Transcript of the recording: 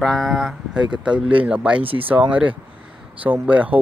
រាហើយក៏ទៅលេងល្បែងស៊ីសងអីទេសូម្បីហូប។